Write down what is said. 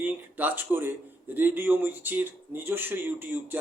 Link touch করে radio মির্চির নিজস্ব YouTube.